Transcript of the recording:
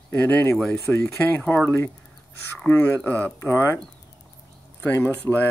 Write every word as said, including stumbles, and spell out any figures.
And anyway, so you can't hardly screw it up. All right? Famous last.